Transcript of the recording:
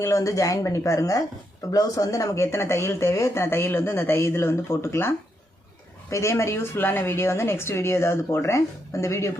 நீங்களும் வந்து ஜாயின் பண்ணி பாருங்கள். இப்போ ப்ளவுஸ் வந்து நமக்கு எத்தனை தையல் தேவையோ எத்தனை தையல் வந்து இந்த தையல் இதில் வந்து போட்டுக்கலாம். இப்போ இதே மாதிரி யூஸ்ஃபுல்லான வீடியோ வந்து நெக்ஸ்ட் வீடியோ ஏதாவது போடுறேன். இந்த வீடியோ.